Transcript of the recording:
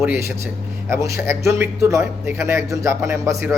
এসেছে। এবং একজন মৃত্যু নয়, এখানে একজন জাপান এম্বাসিরও।